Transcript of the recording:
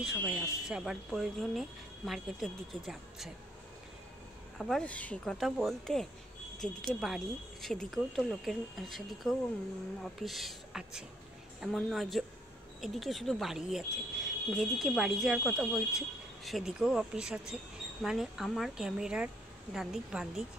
সবাই আসছে, আবার প্রয়োজনে মার্কেটের দিকে যাচ্ছে। আবার সে কথা বলতে যেদিকে বাড়ি সেদিকেও তো লোকের, সেদিকেও অফিস আছে। এমন নয় যে এদিকে শুধু বাড়িই আছে, যেদিকে বাড়ি যাওয়ার কথা বলছি সেদিকেও অফিস আছে। মানে আমার ক্যামেরার ডান দিক বাঁ দিক।